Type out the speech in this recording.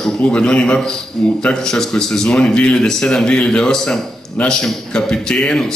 Kluba Donji Vakuf u takmičarskoj sezoni 2007-2008 našem kapitenu.